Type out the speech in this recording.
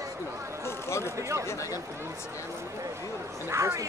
You know, photographers, and I got the scan and it.